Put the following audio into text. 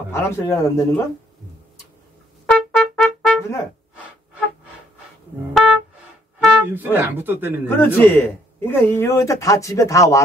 바람 소리가 난다는 건? 맨날. 입술이 안 붙었다는 얘기죠? 그렇지. 그러니까 이거 다 집에 다 와.